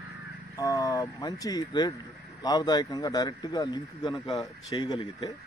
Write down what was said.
మంచి రేట్ లాభదాయకంగా డైరెక్ట్గా లింక్ కనుక చేయగలిగితే.